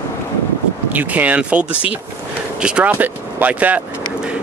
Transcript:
You can fold the seat, just drop it like that.